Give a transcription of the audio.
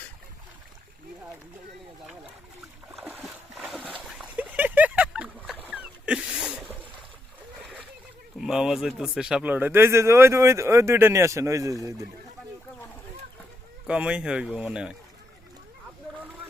মামা যাইতেছে শাপলা উঠাইতে। ওই যে ওই ওই ওই দুইটা নিয়ে আসেন, ওই যে ওই দুইটা কমই হইব মনে হয়।